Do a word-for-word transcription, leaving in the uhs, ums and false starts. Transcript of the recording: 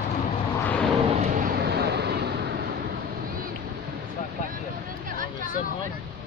ស្វាខ្លះទៀត វាសឹមហ៎។